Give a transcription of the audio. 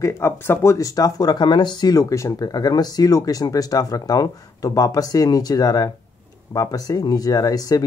अब suppose staff को रखा मैंने सी लोकेशन पे, अगर मैं सी लोकेशन पे स्टाफ रखता हूँ तो वापस से नीचे जा रहा है, वापस से नीचे जा रहा है, इससे भी।